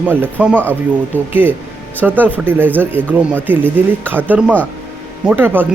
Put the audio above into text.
લખવામાં આવ્યું હતું કે સરદાર ફર્ટિલાઇઝર એગ્રોમાંથી લીધેલી ખાતરમાં મોટાભાગની.